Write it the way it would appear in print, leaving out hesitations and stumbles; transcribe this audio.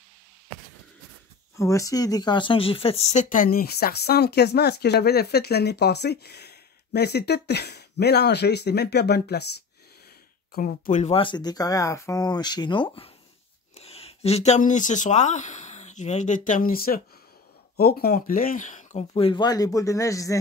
Voici les décorations que j'ai faites cette année. Ça ressemble quasiment à ce que j'avais fait l'année passée, mais c'est tout mélangé, c'est même plus à bonne place. Comme vous pouvez le voir, c'est décoré à fond chez nous. J'ai terminé ce soir. Je viens de terminer ça au complet. Comme vous pouvez le voir, les boules de neige, je les ai